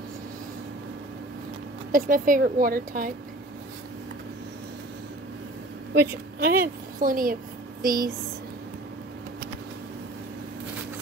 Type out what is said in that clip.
That's my favorite water type. Which I have plenty of these.